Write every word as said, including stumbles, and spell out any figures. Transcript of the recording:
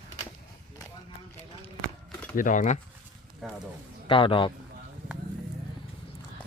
กี่ดอกนะ เก้าดอก เก้าดอก